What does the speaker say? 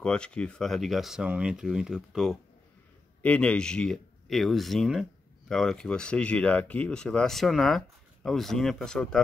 Chicote que faz a ligação entre o interruptor energia e usina. Para a hora que você girar aqui, você vai acionar a usina para soltar.